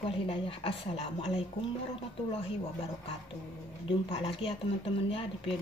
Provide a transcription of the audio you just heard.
Wal hidayah. Assalamualaikum warahmatullahi wabarakatuh. Jumpa lagi ya teman-teman ya di